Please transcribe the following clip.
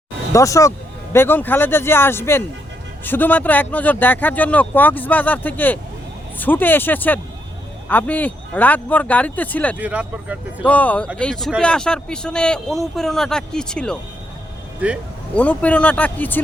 দর্শক, বেগম খালেদা জিয়া আসবেন, শুধুমাত্র এক নজর দেখার জন্য কক্সবাজার থেকে ছুটে এসেছেন। আপনি রাতভর গাড়িতে ছিলেন? জি, রাতভর গাড়িতে ছিলাম। তো এই ছুটে আসার পিছনে অনুপ্রেরণাটা কি ছিল? জি, অনুপ্রেরণাটা কি ছিল?